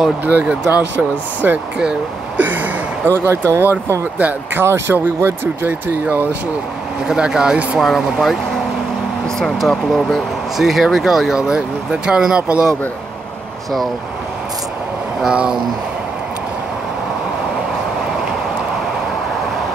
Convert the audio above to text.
Nigga, that shit was sick, kid. I look like the one from that car show we went to, JT, yo. This shit, look at that guy, he's flying on the bike. He's turned up a little bit. See, here we go, yo. They're turning up a little bit. So,